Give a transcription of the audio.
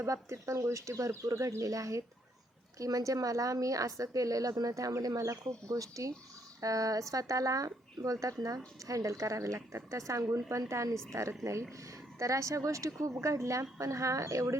बाबतीत पण गोष्टी भरपूर घडलेल्या आहेत की म्हणजे मला मी असं केलं लग्न, त्यामुळे मला खूप गोष्टी स्वतःला बोलतात ना हँडल करावे लागतात, त्या सांगून पण त्या निस्तारत नाही. तर अशा गोष्टी खूप घडल्या, पण हा एवढी.